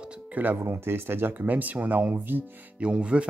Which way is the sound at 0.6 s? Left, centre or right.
Right.